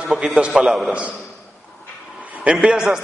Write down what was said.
Poquitas palabras. Empieza.